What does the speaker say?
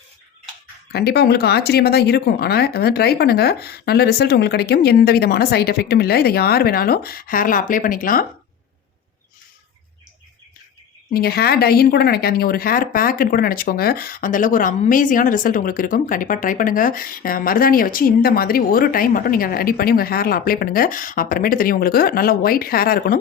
கண்டிப்பாக உங்களுக்கு ஆச்சரியமாக தான் இருக்கும். ஆனால் வந்து ட்ரை பண்ணுங்கள், நல்ல ரிசல்ட் உங்களுக்கு கிடைக்கும். எந்த விதமான சைட் எஃபெக்ட்டும் இல்லை. இதை யார் வேணாலும் ஹேரில் அப்ளை பண்ணிக்கலாம். நீங்கள் ஹேர் டைன்னு கூட நினைக்காதீங்க, ஒரு ஹேர் பேக்குன்னு கூட நினச்சிக்கோங்க. அந்த அளவுக்கு ஒரு அமேசிங்கான ரிசல்ட் உங்களுக்கு இருக்கும். கண்டிப்பாக ட்ரை பண்ணுங்கள். மருதாணியை வச்சு இந்த மாதிரி ஒரு டைம் மட்டும் நீங்கள் ரெடி பண்ணி உங்கள் ஹேரில் அப்ளை பண்ணுங்கள். அப்புறமேட்டு தெரியும் உங்களுக்கு. நல்லா ஒயிட் ஹேராக இருக்கணும்.